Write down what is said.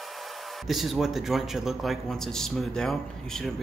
This is what the joint should look like once it's smoothed out. You shouldn't be